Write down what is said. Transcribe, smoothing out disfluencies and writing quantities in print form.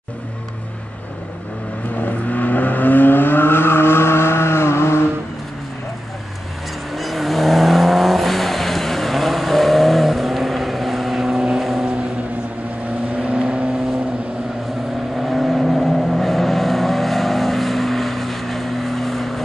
(no speech)